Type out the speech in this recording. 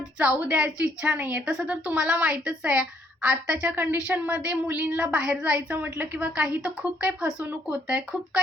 जाऊ द्यायची इच्छा नाही आहे. तसं तर तुम्हाला माहीतच आहे, आत्ताच्या कंडिशनमध्ये मुलींना बाहेर जायचं म्हटलं किंवा काही तर खूप काही फसवणूक होत आहे, खूप काही.